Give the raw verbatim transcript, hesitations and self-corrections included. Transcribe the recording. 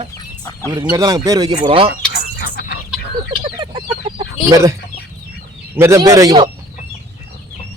இவருக்கு மாரி தான் நாங்கள் பேர் வைக்க போகிறோம். மாரி தான் மாரி தான் பேர் வைக்க போகிறோம்.